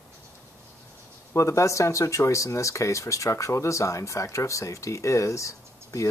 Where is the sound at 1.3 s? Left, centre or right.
Left.